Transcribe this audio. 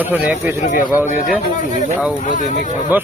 221 રૂપિયા ભાવ રહ્યો છે. આવું બધું મિક્સ.